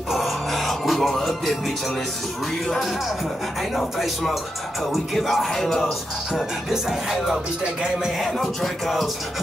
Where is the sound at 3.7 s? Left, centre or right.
Centre.